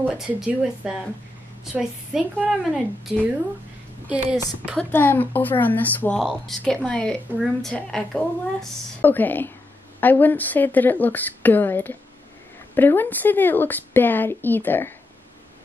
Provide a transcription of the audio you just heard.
What to do with them. So I think what I'm gonna do is put them over on this wall. Just get my room to echo less. Okay, I wouldn't say that it looks good, but I wouldn't say that it looks bad either.